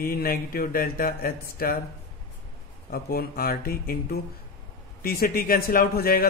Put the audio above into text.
Negative delta H star upon RT into T से T cancel out हो जाएगा।